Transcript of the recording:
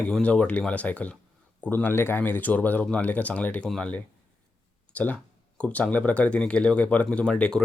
घेऊन जाऊ वाटली मला सायकल. कुठून आणले काय माहिती, चोर बाजारातून आणले का चांगल्या ठिकाणून आणले. चला, खूप चांगल्या प्रकारे तिने केले वगैरे. परत मी तुम्हाला डेकोरेट.